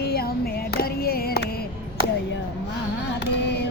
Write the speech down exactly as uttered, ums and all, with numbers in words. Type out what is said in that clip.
અમે ડરીએ રે, જય મહાદેવ.